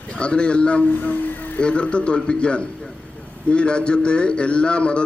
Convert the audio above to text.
അതിനെയെല്ലാം എതിർത്ത് തോൽപ്പിക്കാൻ ഈ രാജ്യത്തെ എല്ലാ മത